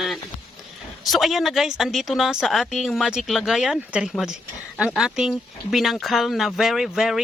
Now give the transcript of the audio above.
So ayan na guys, andito na sa ating magic lagayan. Tari, magic. Ang ating binangkal na very very